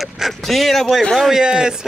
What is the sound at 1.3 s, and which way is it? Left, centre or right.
Speech, centre.